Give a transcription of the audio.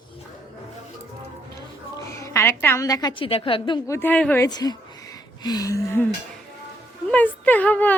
আর একটা আম দেখাচ্ছি, দেখো একদম কোথায় হয়েছে, মস্ত হাওয়া।